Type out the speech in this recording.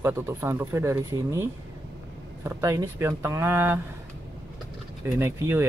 Buka tutup sunroofnya dari sini, serta ini spion tengah dari Nexvio ya.